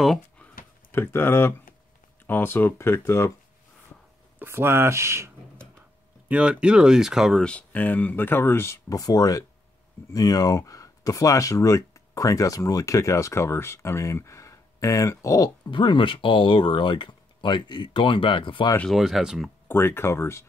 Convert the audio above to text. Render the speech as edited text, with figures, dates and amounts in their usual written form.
Picked that up. Also picked up The Flash. You know, either of these covers and the covers before it, you know, The Flash had really cranked out some really kick-ass covers. I mean, and all pretty much all over, like going back, The Flash has always had some great covers.